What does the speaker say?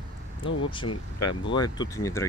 Ну, в общем, да, бывает тут и недорогие.